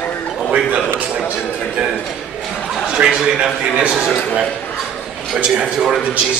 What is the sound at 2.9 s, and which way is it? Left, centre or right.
Speech, centre.